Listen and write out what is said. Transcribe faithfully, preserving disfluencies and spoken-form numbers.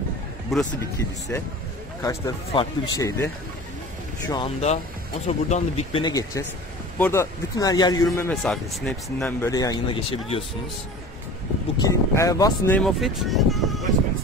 Burası bir kilise. Karşı tarafı farklı bir şeydi. Şu anda ondan sonra buradan da Big Ben'e geçeceğiz. Bu arada bütün her yer yürüme mesafesinde. Hepsinden böyle yan yana geçebiliyorsunuz. Bu kil, uh, what's the name of it?